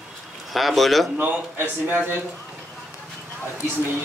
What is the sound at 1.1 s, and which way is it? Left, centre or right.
A man's voice, right.